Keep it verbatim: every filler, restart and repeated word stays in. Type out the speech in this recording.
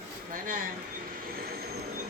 Bye na.